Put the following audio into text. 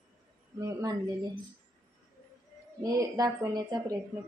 मी मांडलेली आहे. मी दाखवण्याचा प्रयत्न.